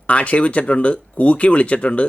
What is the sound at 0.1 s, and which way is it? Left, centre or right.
Speech, left.